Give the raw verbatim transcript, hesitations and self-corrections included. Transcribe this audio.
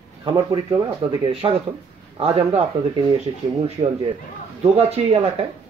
খামার পরিক্রমায় আপনাদেরকে স্বাগতম। আজ আমরা আপনাদেরকে নিয়ে এসেছি মুন্সিগঞ্জের দোগাছি এলাকায়।